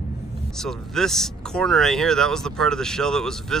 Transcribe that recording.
So this corner right here, that was the part of the shell that was visible.